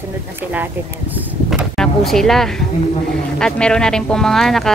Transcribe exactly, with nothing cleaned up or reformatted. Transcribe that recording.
Sunod na sila Ate Nels. Na po sila. At meron na rin po mga naka